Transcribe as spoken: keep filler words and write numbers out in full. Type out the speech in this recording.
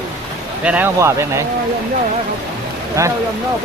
เป็นไหนของพ่อเป็นไหน ย่อมเย่าครับ ฮะ ย่อมเย่า